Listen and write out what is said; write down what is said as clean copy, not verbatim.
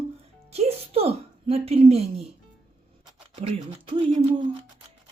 Тісто на пельмені. Приготуємо.